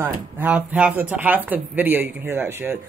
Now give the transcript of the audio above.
Half the video you can hear that shit.